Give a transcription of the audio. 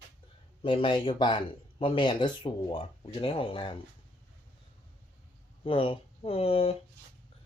ใหม่ๆอยู่บ้านบ่แม่นเด้อสัวกูอยู่ในห้องน้ำมึง